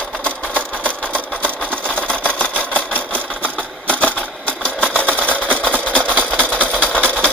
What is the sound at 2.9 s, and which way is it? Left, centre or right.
Engine, left.